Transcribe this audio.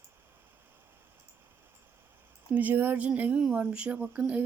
Mücevhercinin evi mi varmış ya? Bakın ev.